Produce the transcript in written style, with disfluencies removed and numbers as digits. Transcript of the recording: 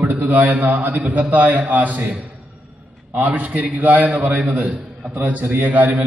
പ്പെടുത്തുക എന്ന അതിബൃഹത്തായ ആശയം ആവിഷ്കരിക്കുക എന്ന് പറയുന്നത് അത്ര ചെറിയ കാര്യമല്ല.